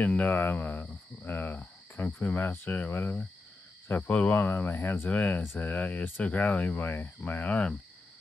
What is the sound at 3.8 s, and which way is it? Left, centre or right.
Speech, left.